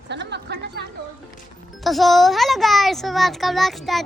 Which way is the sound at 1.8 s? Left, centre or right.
Centre.